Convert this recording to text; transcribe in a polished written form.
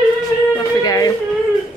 Off we go.